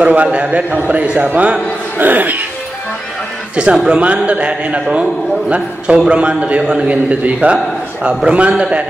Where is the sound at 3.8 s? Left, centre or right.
Centre.